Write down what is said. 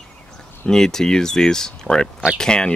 Need to use these, or I can